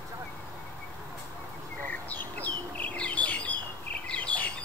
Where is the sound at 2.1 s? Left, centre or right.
Left.